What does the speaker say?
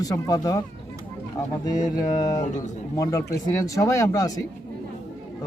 সম্পাদক, আমাদের মন্ডল প্রেসিডেন্ট, সবাই আমরা আছি। তো।